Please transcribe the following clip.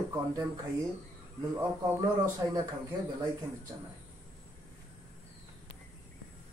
Condemn khaiwi nwng o kokno rosaina khangkhe belai kheno chanai.